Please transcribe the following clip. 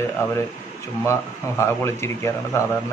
അവർ ചുമ്മാ വാ പൊളിച്ചിരിക്കാറാണ് സാധാരണ.